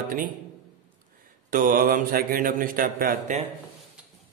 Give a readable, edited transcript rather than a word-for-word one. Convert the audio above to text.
नहीं। तो अब हम सेकंड अपने स्टेप पे आते हैं।